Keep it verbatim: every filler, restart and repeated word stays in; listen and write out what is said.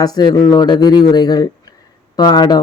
ஆசிரியர்களோட விரிவுரைகள், பாடம்.